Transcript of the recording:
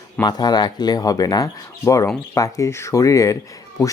মাথা রাখলে হবে না, বরং পাখির শরীরের।